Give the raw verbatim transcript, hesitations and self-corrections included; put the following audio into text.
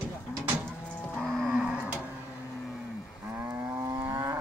(no speech)